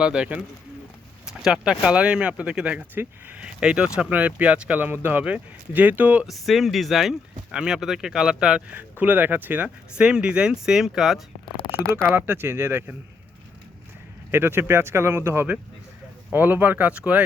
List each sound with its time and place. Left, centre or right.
0.0 s speech: centre
6.2 s speech: centre
8.8 s speech: right
9.6 s speech: centre
12.1 s speech: right
14.3 s speech: right